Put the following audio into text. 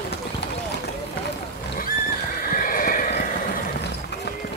(no speech)